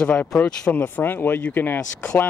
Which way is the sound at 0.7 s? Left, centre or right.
Left.